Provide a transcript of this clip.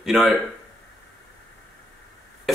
You know, if